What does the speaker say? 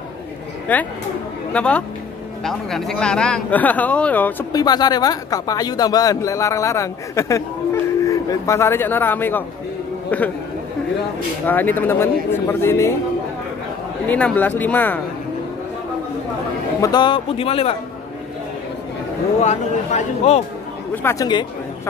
Eh? Napa? Tak ono regane sing larang. Oh, yo sepi pasare, Pak. Gak payu tambahan, lek larang-larang. Pasare cekno rame kok. Nah, ini teman-teman seperti ini. Ini 16.5. Meto pundi malih, Pak? Oh, anu wis pajeng. Oh, wis pajeng nggih.